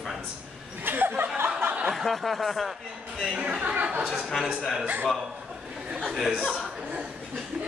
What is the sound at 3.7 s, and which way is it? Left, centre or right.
A man's voice, right.